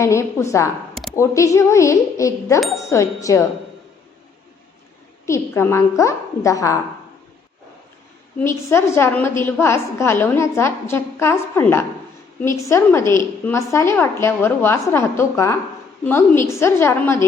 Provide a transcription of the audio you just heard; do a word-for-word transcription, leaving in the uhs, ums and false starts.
Pusa, OTG होईल एकदम स्वच्छ. टीप क्रमांक दहा, मिक्सर जारमधील वास घालवण्याचा झक्कास फंडा. मिक्सरमध्ये मसाले वाटल्यावर वास राहतो का? मग मिक्सर जारमध्ये.